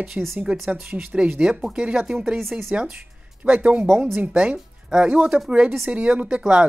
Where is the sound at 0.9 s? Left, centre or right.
Centre.